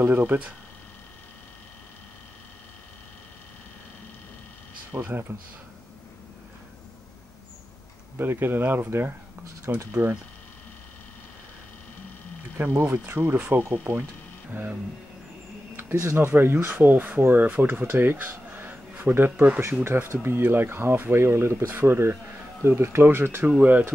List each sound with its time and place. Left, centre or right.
0.0 s speech: right
4.9 s speech: right
5.3 s speech: right
8.2 s speech: right
12.5 s speech: right
16.0 s speech: right
16.3 s speech: right
19.8 s speech: right